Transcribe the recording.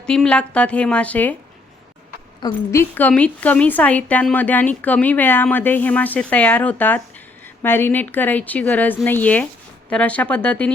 अप्रतिम लागतात हे मासे. अगदी कमीत कमी साहित्यांमध्ये आणि कमी वेळामध्ये हे मासे तयार होतात. मॅरिनेट करायची गरज नाही आहे. तर अशा पद्धतीने.